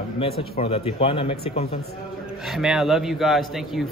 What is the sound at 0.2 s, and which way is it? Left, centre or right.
Speech, centre.